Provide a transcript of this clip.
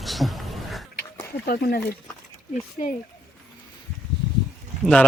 Papakuna dice.